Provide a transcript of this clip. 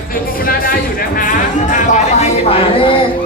ซื้อ Popular ได้อยู่นะคะ ต่อไปหมายเลข